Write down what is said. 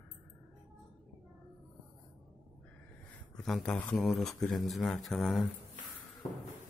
Buradan daxil oluruq birinci mərtəbənin.